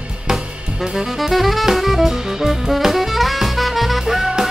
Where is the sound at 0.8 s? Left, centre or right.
Centre.